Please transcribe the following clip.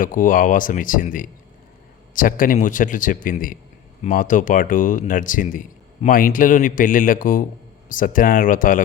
ఆవాసం ఇచ్చింది. చక్కని ముచ్చట్లు చెప్పింది. మాతో పాటు నడిచింది. మా ఇంట్లోని పెళ్ళిళ్లకు, సత్యనారాయణ వ్రతాలకు.